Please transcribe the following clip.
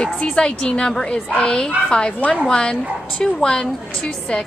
Dixie's ID number is A5112126.